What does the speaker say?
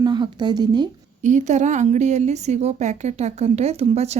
ಹಾಕ್ತಾಯಿದ್ದೀನಿ. ಈ ಥರ ಅಂಗಡಿಯಲ್ಲಿ ಸಿಗೋ ಪ್ಯಾಕೆಟ್ ಹಾಕೊಂಡ್ರೆ ತುಂಬ.